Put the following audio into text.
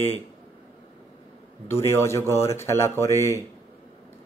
দূরে অজগর খেলা করে।